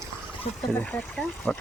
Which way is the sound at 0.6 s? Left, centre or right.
Centre.